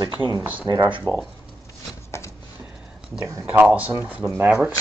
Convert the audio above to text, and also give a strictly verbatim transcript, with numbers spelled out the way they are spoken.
The Kings, Nate Archibald. Darren Collison for the Mavericks.